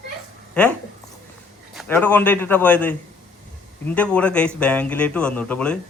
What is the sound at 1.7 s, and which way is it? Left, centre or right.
Speech, centre.